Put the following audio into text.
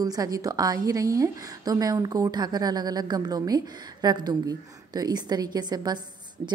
तुलसा जी तो आ ही रही हैं, तो मैं उनको उठाकर अलग अलग गमलों में रख दूंगी। तो इस तरीके से बस।